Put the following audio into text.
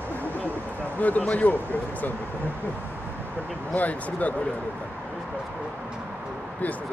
Ну, это маевка, Александр Михайлович. В мае всегда гуляли так. Песни.